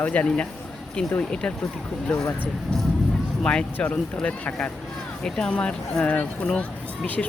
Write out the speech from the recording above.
জানি না, কিন্তু এটার প্রতি খুব লোভ আছে, মায়ের চরণতলে থাকার। এটা আমার কোনো বিশেষ।